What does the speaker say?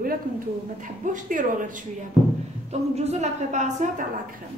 ولا كنتو ما تحبوش ديروا غير شوية. Donc نجوزو la préparation تاع la crème.